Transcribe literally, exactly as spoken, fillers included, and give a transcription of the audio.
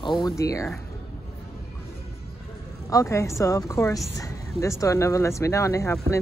Oh dear. Okay, so of course, this store never lets me down. They have plenty.